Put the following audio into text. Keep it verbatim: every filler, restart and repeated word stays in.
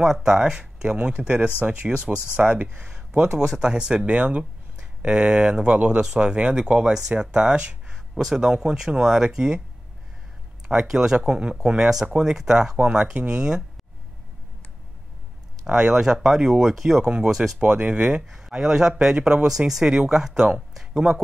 A taxa, que é muito interessante isso, você sabe quanto você está recebendo é, no valor da sua venda e qual vai ser a taxa. Você dá um continuar aqui, aqui ela já com-, começa a conectar com a maquininha. Aí ela já pareou aqui, ó, como vocês podem ver. Aí ela já pede para você inserir o cartão. E uma